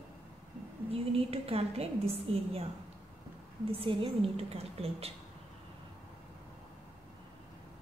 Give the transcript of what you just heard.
You need to calculate this area. This area we need to calculate.